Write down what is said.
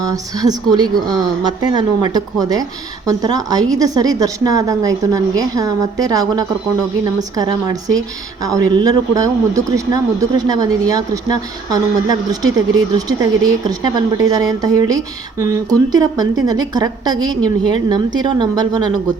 ಸ್ಕೂಲಿಗೆ ಮತ್ತೆ ನಾನು ಮಠಕ್ಕೆ ಹೋದೆ. ಒಂಥರ 5 ಸರಿ ದರ್ಶನ ಆದಂಗಾಯಿತು ನನಗೆ. ಮತ್ತೆ ರಾಘುನ ಕರ್ಕೊಂಡೋಗಿ ನಮಸ್ಕಾರ ಮಾಡಿಸಿ, ಅವರೆಲ್ಲರೂ ಕೂಡ ಮುದ್ದು ಕೃಷ್ಣ, ಮುದ್ದು ಕೃಷ್ಣ ಬಂದಿದೀಯಾ, ಕೃಷ್ಣ ಅವನು ಮೊದಲಾಗಿ ದೃಷ್ಟಿ ತೆಗಿರಿ, ದೃಷ್ಟಿ ತೆಗಿರಿ, ಕೃಷ್ಣ ಬಂದ್ಬಿಟ್ಟಿದ್ದಾರೆ ಅಂತ ಹೇಳಿ ಕುಂತಿರೋ ಪಂಕ್ತಿನಲ್ಲಿ ಕರೆಕ್ಟಾಗಿ ನೀವು ಹೇಳಿ ನಂಬ್ತಿರೋ ನಂಬಲ್ವೋ ನನಗೆ ಗೊತ್ತಿಲ್ಲ.